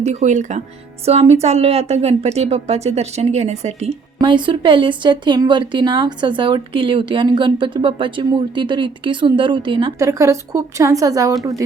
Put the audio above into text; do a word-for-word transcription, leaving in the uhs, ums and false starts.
होईल का? सो आम्ही चाललोय आता गणपती बाप्पाचे दर्शन घेण्यासाठी. म्हैसूर पॅलेसच्या थीमवरती ना सजावट केली होती आणि गणपती बाप्पाची मूर्ती तर इतकी सुंदर होती ना, तर खरंच खूप छान सजावट होती.